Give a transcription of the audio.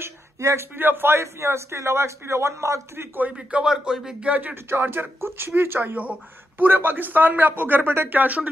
या एक्सपीरिया 5 या इसके अलावा Xperia 1 Mark 3, कोई भी कवर, कोई भी गैजेट, चार्जर, कुछ भी चाहिए हो, पूरे पाकिस्तान में आपको घर बैठे कैश ऑन।